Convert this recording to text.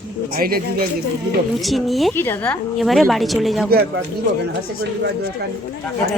লুচি নিয়ে আমি এবারে বাড়ি চলে যাব।